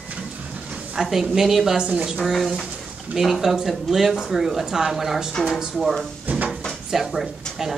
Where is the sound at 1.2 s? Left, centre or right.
Centre.